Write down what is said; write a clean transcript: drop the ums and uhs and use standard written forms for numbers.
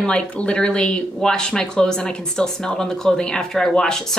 Like literally wash my clothes and I can still smell it on the clothing after I wash it. So